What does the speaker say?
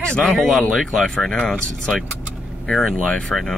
It's not a whole lot of lake life right now. It's like Aaron life right now.